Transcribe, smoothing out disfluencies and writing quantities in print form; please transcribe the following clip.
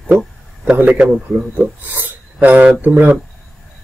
তাহলে কেমন ভালো হতো। তোমরা।